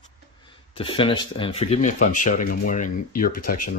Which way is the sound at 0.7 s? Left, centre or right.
Centre.